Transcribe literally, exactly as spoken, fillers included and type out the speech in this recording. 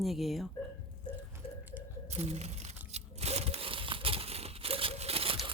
얘기예요. 음.